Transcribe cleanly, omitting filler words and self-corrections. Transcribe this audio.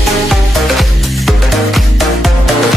(no speech)